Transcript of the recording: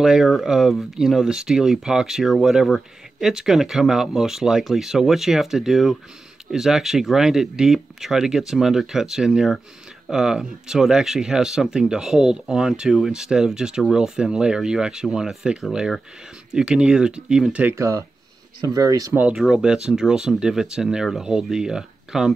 Layer of, you know, the steel epoxy or whatever, it's going to come out most likely. So what you have to do is actually grind it deep, try to get some undercuts in there, so it actually has something to hold on to instead of just a real thin layer. You actually want a thicker layer. You can either even take some very small drill bits and drill some divots in there to hold the